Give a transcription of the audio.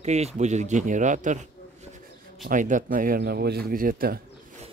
Есть, будет генератор. Айдат, наверное, будет где-то.